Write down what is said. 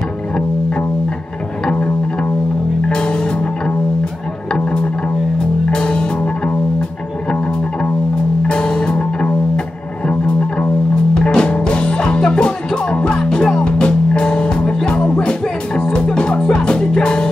The bullet go rock yo. A yellow ribbon, suited for swastika.